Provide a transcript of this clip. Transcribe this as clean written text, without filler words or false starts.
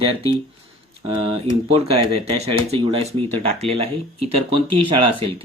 विद्यार्थी इम्पोर्ट करायचा आहे त्या शाळेचं युडायस मी इथं टाकलेलं आहे. इतर कोणतीही शाळा असेल.